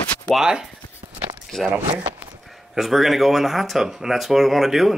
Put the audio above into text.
Why? Because I don't care. Because we're going to go in the hot tub, and that's what we want to do.